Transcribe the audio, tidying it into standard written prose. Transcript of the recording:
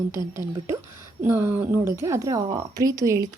ಅಂತಂದ್ಬಿಟ್ಟು ನೋಡಿದ್ವಿ. ಆದರೆ ಪ್ರೀತು ಹೇಳಿದ.